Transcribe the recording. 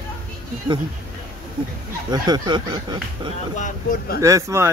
Good man. Yes, man.